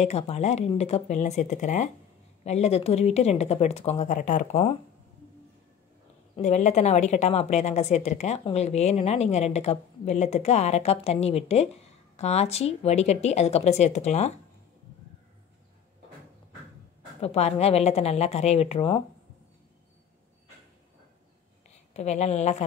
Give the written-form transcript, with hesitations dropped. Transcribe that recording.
கப்பால் 2 கப் வெல்லம் சேர்த்துக்கிறேன். வெல்லத்தை துருவிட்டு 2 கப் எடுத்துக்கோங்க, கரெக்டாக இருக்கும். இந்த வெல்லத்தை நான் வடிகட்டாமல் அப்படியே தாங்க சேர்த்துருக்கேன். உங்களுக்கு வேணும்னா நீங்கள் 2 கப் வெல்லத்துக்கு அரை கப் தண்ணி விட்டு காய்ச்சி வடிகட்டி அதுக்கப்புறம் சேர்த்துக்கலாம். இப்போ பாருங்கள், வெல்லத்தை நல்லா கரைய விட்டுருவோம். இப்போ வெல்லம் நல்லா